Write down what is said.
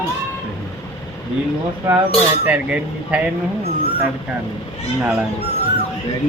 Bill ઓછું આવે, પણ અત્યારે ગરમી થાય એનું શું, તડકાનું, ઉનાળાનું.